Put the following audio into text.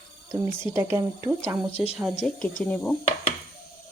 তো মিশ্রিটাকে আমি একটু চামচের সাহায্যে কেচে নেব।